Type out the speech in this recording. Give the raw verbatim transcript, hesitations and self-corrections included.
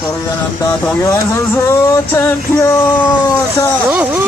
도로위반합니다. 동요한 선수 챔피언. 자.